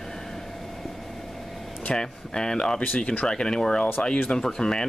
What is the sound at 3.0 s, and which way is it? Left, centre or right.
Speech, left.